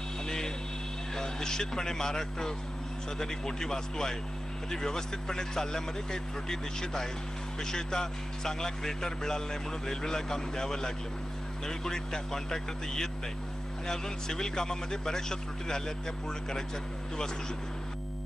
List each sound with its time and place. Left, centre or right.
1.1 s a man's voice: centre